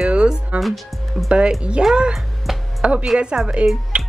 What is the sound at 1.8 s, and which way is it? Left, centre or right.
Speech, right.